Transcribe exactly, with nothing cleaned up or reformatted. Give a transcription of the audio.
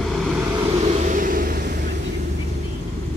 Junction sixty.